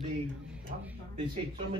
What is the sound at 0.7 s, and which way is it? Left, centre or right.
Speech, right.